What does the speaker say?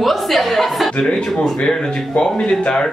Você, né? Durante o governo de qual militar